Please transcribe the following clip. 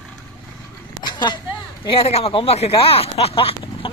Iya, kama kompak ka.